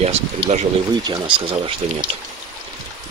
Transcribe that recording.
Я предложил ей выйти, она сказала, что нет.